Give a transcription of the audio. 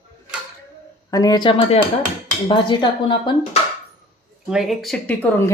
आणि याच्यामध्ये आता भाजी टाकून आपण एक शिट्टी करून.